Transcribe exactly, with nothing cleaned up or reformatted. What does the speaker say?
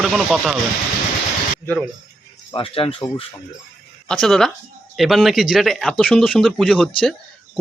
কোনো কথা হবে না। জোরে বলো। বাস স্ট্যান্ড সবুজ সংঘ। আচ্ছা দাদা, এবার নাকি জিরাটে এত সুন্দর সুন্দর পুজো হচ্ছে।